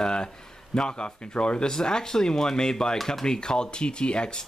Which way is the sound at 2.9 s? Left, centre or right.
Centre.